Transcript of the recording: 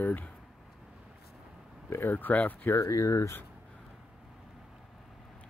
The aircraft carriers.